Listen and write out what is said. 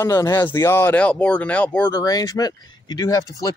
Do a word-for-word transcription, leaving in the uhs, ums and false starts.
Honda has the odd outboard and outboard arrangement. You do have to flip